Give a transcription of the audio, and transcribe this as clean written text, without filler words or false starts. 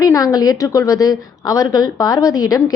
நாங்கள் ஏற்றுக்கொள்வது? அவர்கள் பார்வதியிடம்.